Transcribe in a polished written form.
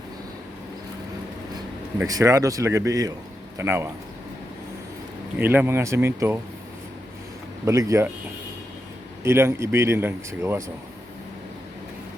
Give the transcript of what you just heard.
Nagsirado sila gabi oh. Tanawa. Ang ilang mga semento baligya ilang ibilin lang sa gawas oh.